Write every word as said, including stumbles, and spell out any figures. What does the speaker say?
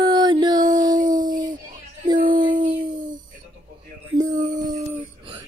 No, no, no.